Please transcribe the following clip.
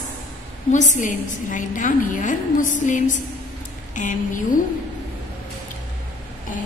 Muslims. Write down here Muslims. M U.